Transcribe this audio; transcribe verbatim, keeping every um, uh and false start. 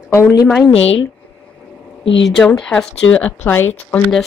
Only my nail. You don't have to apply it on the